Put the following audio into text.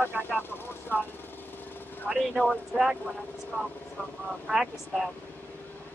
I got the whole shot. I didn't even know where the track went. I just saw some practice lap.